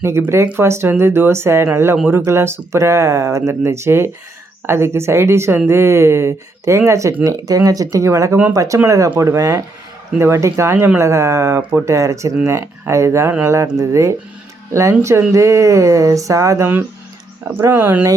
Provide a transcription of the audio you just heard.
இன்றைக்கி பிரேக்ஃபாஸ்ட் வந்து தோசை நல்லா முறுக்கலாக சூப்பராக வந்துருந்துச்சு. அதுக்கு சைடிஷ் வந்து தேங்காய் சட்னி. தேங்காய் சட்னிக்கு வழக்கமாக பச்சை மிளகா போடுவேன். இந்த வாட்டி காஞ்ச மிளகா போட்டு அரைச்சிருந்தேன். அதுதான் நல்லா இருந்தது. லன்ச் வந்து சாதம், அப்புறம் நெய்.